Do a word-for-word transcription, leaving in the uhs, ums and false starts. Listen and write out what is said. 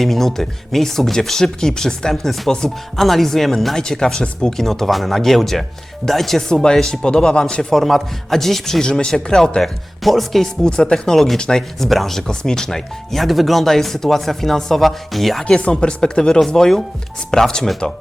Minuty, miejscu, gdzie w szybki i przystępny sposób analizujemy najciekawsze spółki notowane na giełdzie. Dajcie suba, jeśli podoba Wam się format, a dziś przyjrzymy się Creotech, polskiej spółce technologicznej z branży kosmicznej. Jak wygląda jej sytuacja finansowa i jakie są perspektywy rozwoju? Sprawdźmy to.